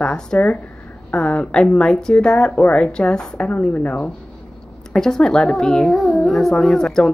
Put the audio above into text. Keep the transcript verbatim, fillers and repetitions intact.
Faster. Um, I might do that, or I just, I don't even know. I just might let it be, as long as I don't.